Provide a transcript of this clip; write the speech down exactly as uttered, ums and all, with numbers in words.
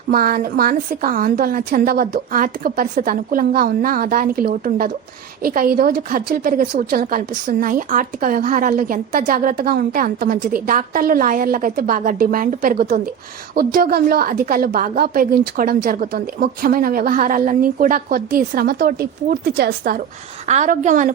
మానసిక ఆందోళన చెందవద్దు. ఆర్థిక పరిస్థితి అనుకూలంగా ఉన్న ఆదాయానికి లోటు ఉండదు. ఇక ఈరోజు ఖర్చులు పెరిగే సూచనలు కనిపిస్తున్నాయి. ఆర్థిక వ్యవహారాల్లో ఎంత జాగ్రత్తగా ఉంటే అంత మంచిది. డాక్టర్లు, లాయర్లకైతే బాగా డిమాండ్ పెరుగుతుంది. ఉద్యోగంలో అధికారులు బాగా ఉపయోగించుకోవడం జరుగుతుంది. ముఖ్యమైన వ్యవహారాలన్నీ కూడా కొద్ది శ్రమతోటి పూర్తి చేస్తారు. ఆరోగ్యం.